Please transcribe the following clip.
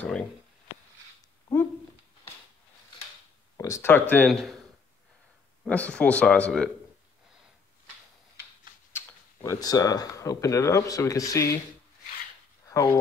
I mean, whoop. When it's tucked in, that's the full size of it. Let's open it up so we can see how